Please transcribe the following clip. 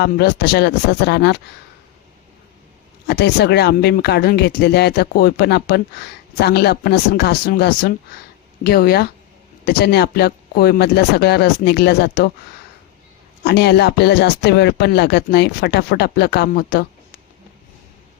आमरस तशाला तसाच राहणार. आता हे सगळे आंबे मी काढून घेतलेले आहेत. तर कोय पण आपण चांगलं आपण असं घासून घासून घेऊया, त्याच्याने आपल्या कोयमधला सगळा रस निघला जातो आणि याला आपल्याला जास्त वेळ पण लागत नाही, फटाफट आपलं काम होतं.